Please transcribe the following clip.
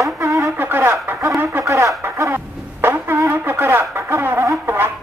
お急ぎのところ、恐れのところ、お急ぎのところ、恐れ入りますが。